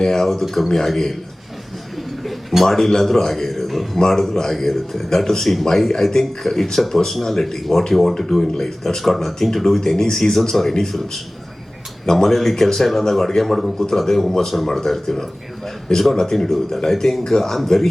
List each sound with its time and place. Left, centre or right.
0.0 s a man's voice: centre
2.0 s a sound: centre
2.6 s a man's voice: centre
3.9 s a man's voice: centre